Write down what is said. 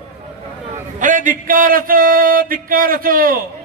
अरे धिक्कार असो, धिक्कार असो.